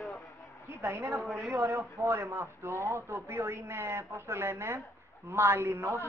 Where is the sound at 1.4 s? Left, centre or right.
Right.